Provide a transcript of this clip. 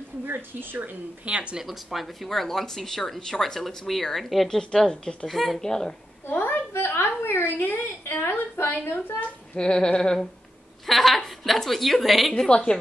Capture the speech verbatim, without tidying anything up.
You can wear a t-shirt and pants and it looks fine, but if you wear a long sleeve shirt and shorts, it looks weird. Yeah, it just does. It just doesn't go together. What? But I'm wearing it and I look fine, don't I? That's what you think. You look like you have